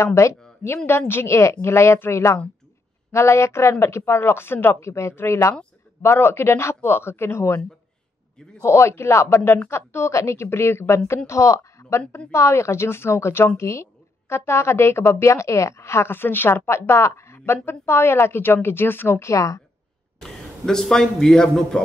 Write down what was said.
Beit ngim don jingeh, ngi la ïatreilang. Nga la ïakren bad ki paralok synrop kiba ïatreilang, baroh ki don hapoh ka kynhun. Hooid ki lah ban don katto katne ki briew ki ban kynthoh ban pynpaw ïa ka jingsngew ka jong ki. Kata ka dei kaba biang eh ha ka synshar paidbah ban pynpaw ïa la ki jong ki jingsngewkhia. That's fine, we have no problem.